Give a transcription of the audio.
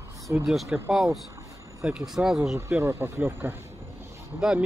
С выдержкой пауз. Всяких сразу же первая поклевка. Да,